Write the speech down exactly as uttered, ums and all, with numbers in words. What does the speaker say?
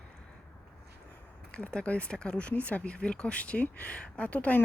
Dlatego jest taka różnica w ich wielkości. A tutaj